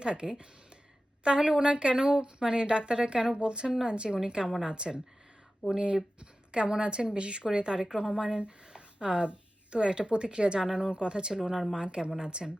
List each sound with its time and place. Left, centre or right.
0.0 s a woman's voice: right
8.4 s a sound: right
9.7 s speech: right